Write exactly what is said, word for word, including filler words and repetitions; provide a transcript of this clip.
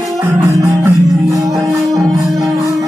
(no speech)